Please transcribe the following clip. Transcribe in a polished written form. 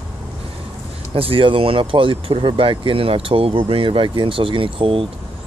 That's the other one. I'll probably put her back in October, bring her back in so it's getting cold.